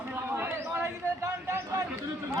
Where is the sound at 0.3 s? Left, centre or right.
Right.